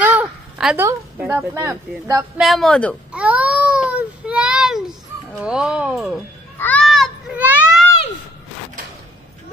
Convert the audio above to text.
ಅದು ದಪ್ಪ ಮ್ಯಾಮ್, ದಪ್ಪ ಮ್ಯಾಮ್ ಅದು. Oh, friends. ಓ. Oh, friends.